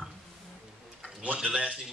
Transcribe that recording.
The last thing.